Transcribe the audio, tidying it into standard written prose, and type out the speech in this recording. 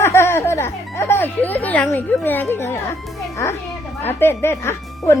น่ะคือหยังนี่คือแม่คือหยังอ่ะอ่ะอ่ะเต้นเต้นอ่ะปุ่น